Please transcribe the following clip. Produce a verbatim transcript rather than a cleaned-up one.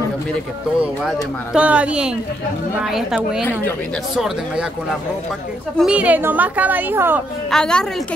Yo mire que todo va de maravilla. Todo va bien. Vaya, está bueno. Yo vi desorden allá con la ropa que... Mire, nomás Cama dijo, agarre el que